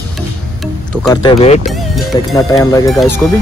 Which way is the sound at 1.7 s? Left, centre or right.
Centre.